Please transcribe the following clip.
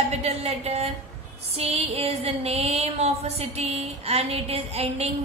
Capital letter. C is the name of a city and it is ending.